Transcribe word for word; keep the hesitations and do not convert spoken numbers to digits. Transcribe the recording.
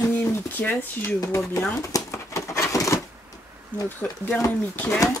Dernier Mickey, si je vois bien. Notre dernier Mickey.